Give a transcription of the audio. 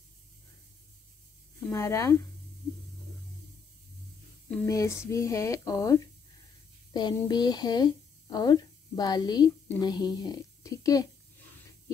हमारा मेस भी है और पेन भी है और बाली नहीं है, ठीक है।